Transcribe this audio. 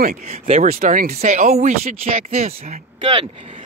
They were starting to say, oh, we should check this. Good.